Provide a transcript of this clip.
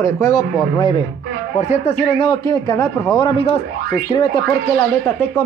El juego por 9. Por cierto, si eres nuevo aquí en el canal, por favor, amigos, suscríbete porque la neta te